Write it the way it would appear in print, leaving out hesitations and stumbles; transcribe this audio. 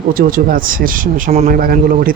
উঁচু উঁচু গাছের সমন্বয়ে বাগানগুলো গঠিত।